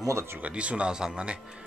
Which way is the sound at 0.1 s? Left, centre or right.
Right.